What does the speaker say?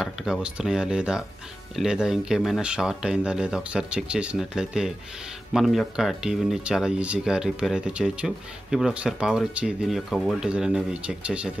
కరెక్ట్గా వస్తున్నాయా లేదా, లేదా ఇంకేమైనా షార్ట్ అయిందా లేదా ఒకసారి చెక్ చేసినట్లయితే మనం యొక్క టీవీని చాలా ఈజీగా రిపేర్ అయితే చేయొచ్చు. ఇప్పుడు ఒకసారి పవర్ ఇచ్చి దీని యొక్క వోల్టేజ్ అనేవి చెక్ చేసి అయితే.